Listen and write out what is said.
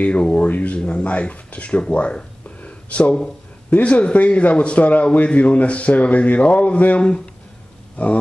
Or using a knife to strip wire. So these are the things I would start out with. You don't necessarily need all of them.